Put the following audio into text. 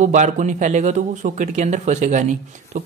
वो बाहर को नहीं फैलेगा तो वो सॉकेट के अंदर फंसेगा नहीं। तो।